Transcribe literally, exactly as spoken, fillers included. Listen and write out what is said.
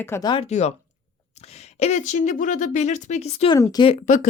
Kadar diyor. Evet, şimdi burada belirtmek istiyorum ki bakın.